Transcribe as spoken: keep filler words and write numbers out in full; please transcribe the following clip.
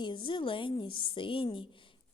Зелені, сині.